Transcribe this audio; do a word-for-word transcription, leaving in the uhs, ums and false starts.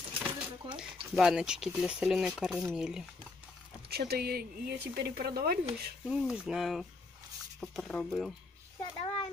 Что это такое? Баночки для соленой карамели. Что ты ее, ее теперь и продавать будешь? Ну, не знаю. Попробую. Все, давай.